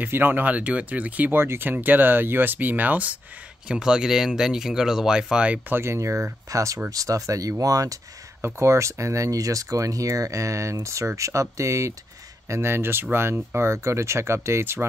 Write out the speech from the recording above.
If you don't know how to do it through the keyboard, you can get a USB mouse. You can plug it in, then you can go to the Wi-Fi, plug in your password stuff that you want, of course, and then you just go in here and search update, and then just run or go to check updates, run.